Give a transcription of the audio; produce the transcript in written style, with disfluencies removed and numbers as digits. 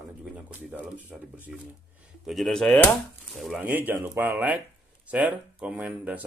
Karena juga nyangkut di dalam, susah dibersihinnya. Itu aja dari saya. Saya ulangi, jangan lupa like, share, komen, dan